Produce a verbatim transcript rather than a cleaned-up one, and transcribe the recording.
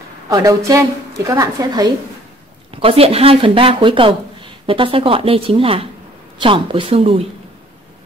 Ở đầu trên thì các bạn sẽ thấy có diện hai phần ba khối cầu, người ta sẽ gọi đây chính là chỏm của xương đùi.